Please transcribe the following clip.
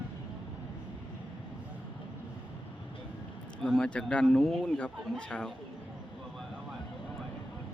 เรามาจากด้านนู้นครับผมเมื่อเช้า